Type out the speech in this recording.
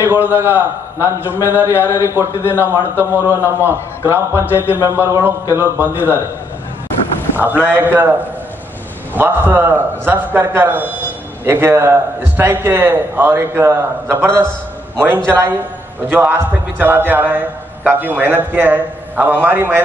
ದಾಗ ನಾನು ಜುಮ್ಮೆದಾರಿ ಯಾರ್ಯಾರಿಗೆ ಕೊಟ್ಟಿದ್ದೀನಿ, ನಮ್ಮ ಅಣ್ತಮ್ಮರು, ನಮ್ಮ ಗ್ರಾಮ ಪಂಚಾಯತಿ ಮೆಂಬರ್ಗಳು ಕೆಲವರು ಬಂದಿದ್ದಾರೆ. अपना एक वक्त ज़र्फ कर कर एक स्ट्राइक के और एक ज़बरदस्त मुहिम चलाई, जो आज तक भी चलाते आ रहे हैं। काफ़ी मेहनत किया है। अब हमारी मेहनत।